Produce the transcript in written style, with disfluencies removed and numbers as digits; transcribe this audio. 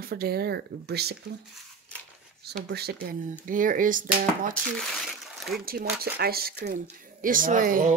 For there, berisik. So berisik, and here is the mochi, green tea mochi ice cream. This way.